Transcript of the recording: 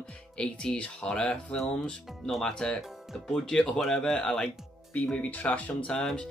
80s horror films, no matter the budget or whatever. I like B-movie trash sometimes.